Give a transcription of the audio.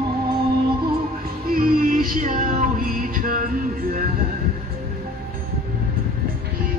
一笑一尘缘。